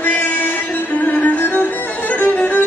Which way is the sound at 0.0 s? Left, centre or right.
Left.